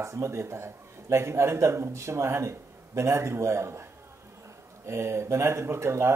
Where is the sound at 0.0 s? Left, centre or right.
Right.